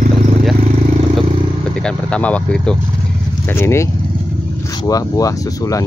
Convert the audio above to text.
Teman-teman ya, untuk petikan pertama waktu itu. Dan ini buah-buah susulan.